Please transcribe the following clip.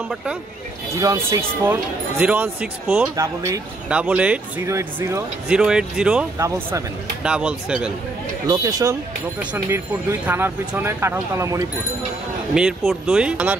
নাম্বারটা? 0164 0164 88 88 080 080 77 77। Location? Location Mirpur 2, থানার পিছনে, কাঁঠালতলা, মণিপুর। মিরপুর 2 থানার।